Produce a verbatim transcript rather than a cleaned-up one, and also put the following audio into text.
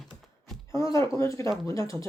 형용사를 꾸며주기도 하고 문장 전체.